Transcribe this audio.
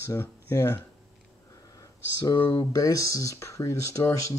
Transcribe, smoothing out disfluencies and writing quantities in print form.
So yeah. So bass is predistortion,